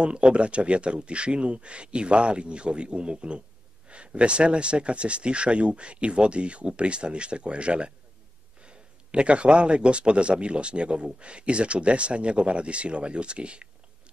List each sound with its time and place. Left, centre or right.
0.0 s speech: right